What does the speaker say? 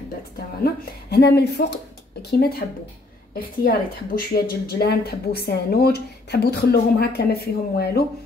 الحبات تاعنا هنا من الفوق كيما تحبوا، اختياري، تحبوا شوية جلجلان، تحبوا سانوج، تحبوا تخلوهم هكا ما فيهم والو.